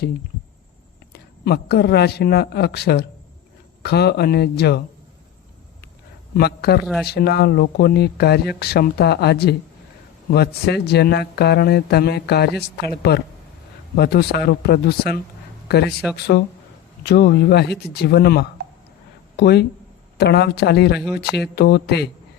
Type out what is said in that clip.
મકર રાશિના અક્ષર ખ અને જ. મકર રાશિના લોકોની કાર્યક્ષમતા આજે વધશે, જેના કારણે તમે કાર્યસ્થળ પર વધુ સારું પ્રદર્શન કરી શકશો. જો વિવાહિત જીવનમાં કોઈ તણાવ ચાલી રહ્યો છે તો તે